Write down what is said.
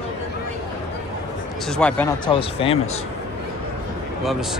This is why Benalto is famous. Love to see.